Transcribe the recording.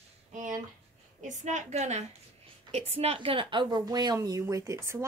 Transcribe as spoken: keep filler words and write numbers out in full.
And it's not gonna, it's not gonna overwhelm you with its light.